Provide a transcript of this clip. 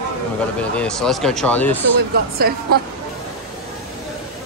And we've got a bit of this, so let's go try this. So we've got so far.